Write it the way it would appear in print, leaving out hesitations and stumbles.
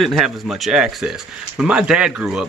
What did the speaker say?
Didn't have as much access. When my dad grew up,